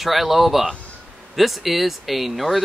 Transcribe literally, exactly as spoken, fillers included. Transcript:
Triloba. This is a northern